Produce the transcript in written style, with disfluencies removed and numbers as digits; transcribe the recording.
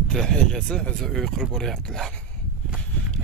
Egasi o'zi uy qurib boryaptilar.